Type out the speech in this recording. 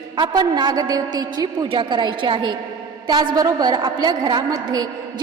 आपण नागदेवतेची पूजा करायची आहे. त्याचबरोबर आपल्या घरामध्ये.